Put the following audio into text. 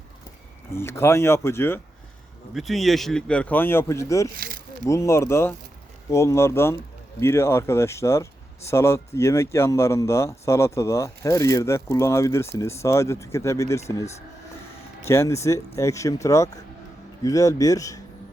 Kan yapıcı. Bütün yeşillikler kan yapıcıdır. Bunlar da onlardan biri arkadaşlar. Salat yemek yanlarında, salatada her yerde kullanabilirsiniz. Sadece tüketebilirsiniz. Kendisi ekşimtırak güzel bir.